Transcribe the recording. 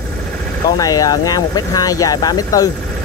Con này ngang 1m2, dài 3m4.